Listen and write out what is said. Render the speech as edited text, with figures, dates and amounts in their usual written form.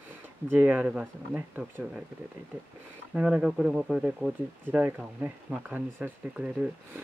JR バスのね、特徴がよく出ていて、なかなかこれもこれでこう時代感をね、感じさせてくれる。